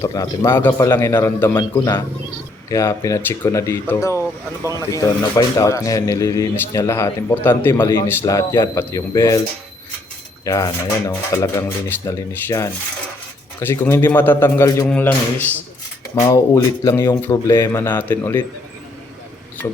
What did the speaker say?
Natin. Maaga pa lang inaramdaman ko na, kaya pinacheck ko na dito. Daw, ano bang naging Ito na find out ngayon, nililinis niya lahat. Importante malinis lahat yan, pati yung belt. Yan, ayan oh, talagang linis na linis yan. Kasi kung hindi matatanggal yung langis, mauulit lang yung problema natin ulit. So